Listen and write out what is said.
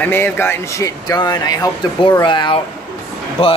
I may have gotten shit done. I helped Deborah out, but.